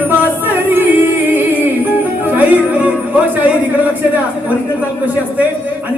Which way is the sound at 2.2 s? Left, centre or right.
Right.